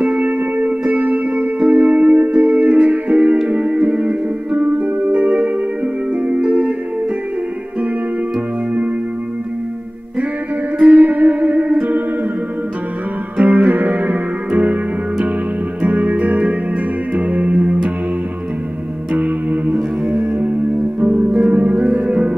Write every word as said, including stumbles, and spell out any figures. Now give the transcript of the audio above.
(no speech)